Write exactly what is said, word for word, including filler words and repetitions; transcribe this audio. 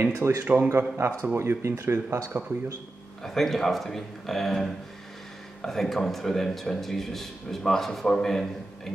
Mentally stronger after what you've been through the past couple of years? I think you have to be. Um, I think coming through them two injuries was, was massive for me, and, and